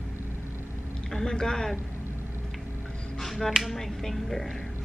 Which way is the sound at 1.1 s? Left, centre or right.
Centre.